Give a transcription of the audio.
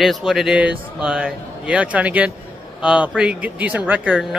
It is what it is. But yeah, trying to get a pretty decent record.